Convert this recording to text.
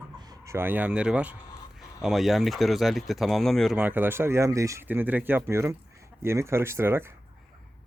Şu an yemleri var. Ama yemlikleri özellikle tamamlamıyorum arkadaşlar. Yem değişikliğini direkt yapmıyorum. Yemi karıştırarak.